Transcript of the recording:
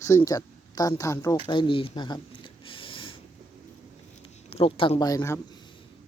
ซึ่งจะต้านทานโรคได้ดีนะครับ โรคทางใบนะครับ